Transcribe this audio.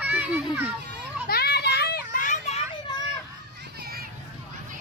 Ba đá đi ba.